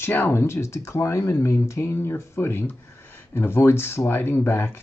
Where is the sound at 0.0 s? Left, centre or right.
Left.